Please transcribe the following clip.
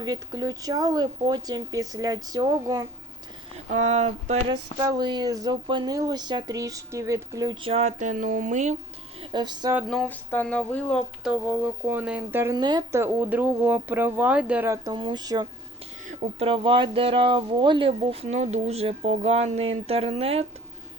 Відключали, потім після цього перестали, зупинилося трішки відключати, ну ми все одно встановили оптоволоконний інтернет у другого провайдера, тому що у провайдера Волі був ну дуже поганий інтернет.